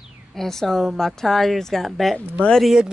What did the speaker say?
And so my tires got back muddy again.